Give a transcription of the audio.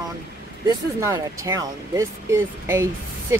This is not a town. This is a city.